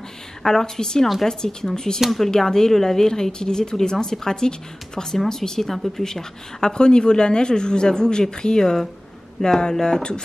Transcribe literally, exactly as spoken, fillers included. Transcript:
Alors que celui-ci, il est en plastique. Donc celui-ci, on peut le garder, le laver, le réutiliser tous les ans. C'est pratique. Forcément, celui-ci est un peu plus cher. Après, au niveau de la neige, je vous avoue que j'ai pris euh, la, la, tout,